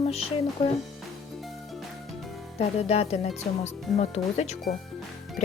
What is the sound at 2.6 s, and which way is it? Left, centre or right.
Speech, left.